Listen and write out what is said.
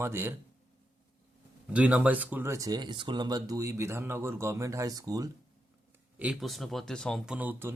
আমাদের 2 নম্বর স্কুল রয়েছে, school number 2, Bidhannagar government high school. এই প্রশ্নপত্রের সম্পূর্ণ উত্তর।